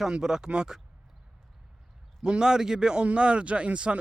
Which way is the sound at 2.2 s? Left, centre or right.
Right.